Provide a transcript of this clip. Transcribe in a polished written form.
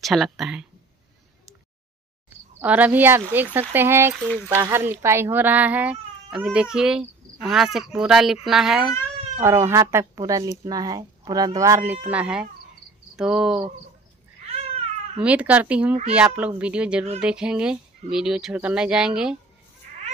अच्छा लगता है। और अभी आप देख सकते हैं कि बाहर लिपाई हो रहा है। अभी देखिए वहाँ से पूरा लिपना है और वहाँ तक पूरा लिपना है, पूरा द्वार लिपना है। तो उम्मीद करती हूँ कि आप लोग वीडियो ज़रूर देखेंगे, वीडियो छोड़कर नहीं जाएंगे।